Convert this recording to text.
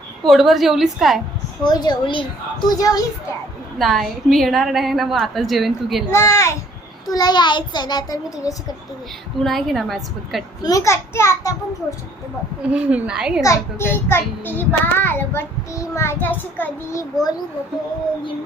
पोटभर जेवलीस काय? हो, जेवली. तू जेवलीस काय? नाही, मी येणार नाही ना, मग आताच जेवेन तू गेला. नाही, तुला यायचंय, नाही तर मी तुझ्याशी कट्टी घेईन. तू नाही घेणार माझ्यासोबत कट्टी? मी कट्टी आता पण घेऊ शकते बघ. नाही घेणार तू. कट्टी कट्टी बाल बट्टी, माझ्याशी कधी बोलू नको.